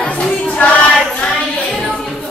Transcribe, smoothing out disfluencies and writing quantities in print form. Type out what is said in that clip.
Ui, Ciaro, dai.